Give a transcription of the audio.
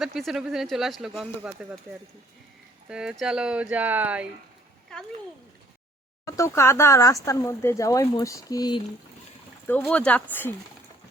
পিছনে পিছনে চলে আসলো গন্ধ পাতে পাতে আর কি। তো চলো যাই। কত কাদা রাস্তার মধ্যে, যাওয়াই মুশকিল, তবুও যাচ্ছি।